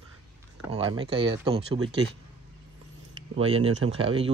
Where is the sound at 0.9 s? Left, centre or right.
Centre.